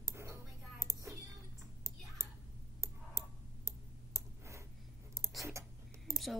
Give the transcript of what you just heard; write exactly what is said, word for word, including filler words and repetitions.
Oh my god, cute! Yeah. See, so.